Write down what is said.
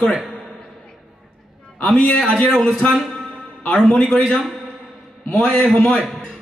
কৰে। আমি এই আজিৰ অনুষ্ঠান আৰম্ভণি কৰি যাম। মই এই সময়।